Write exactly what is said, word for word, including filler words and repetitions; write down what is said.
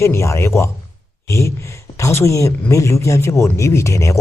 ဖြစ်နေရတယ်ကွာ။ဟေးဒါဆိုရင်မင်းလူပြန်ဖြစ်ဖို့နီးပြီထင်တယ်ကွာ။